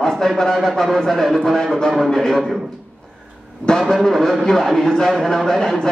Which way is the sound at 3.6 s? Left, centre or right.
Centre.